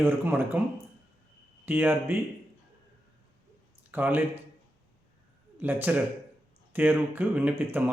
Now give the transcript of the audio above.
அனைவருக்கும் வணக்கம். TRP college lecturer தேர்வுக்கு விண்ணப்பித்த.